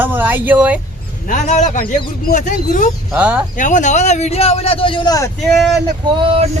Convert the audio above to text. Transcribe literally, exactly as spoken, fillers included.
આવી ગયો હોય. ના ના, ઓલા કંઢિયા ગ્રુપમાં હશે ને ગ્રુપ, હા. એમાં નવા નવા વિડીયો આવેલા તો જો, ઓલા તેલ ને ખોટ ને.